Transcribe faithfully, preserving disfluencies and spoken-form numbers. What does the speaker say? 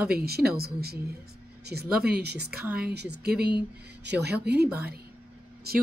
Loving. She knows who she is. She's loving, she's kind, she's giving. She'll help anybody. She